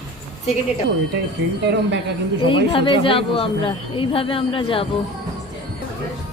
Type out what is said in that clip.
Second এটা। এটা ট্রেনটা এরকম ব্যাকা, কিন্তু সবাই সোজা হয়েই এইভাবে যাব বসে। আমরা, এইভাবে আমরা যাব।